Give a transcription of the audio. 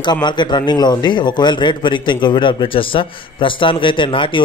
ఇంకా మార్కెట్ రన్నింగ్లో ఉంది. ఒకవేళ రేటు పెరిగితే ఇంకో వీడియో అప్డేట్ చేస్తా. ప్రస్తుతానికైతే నాటి.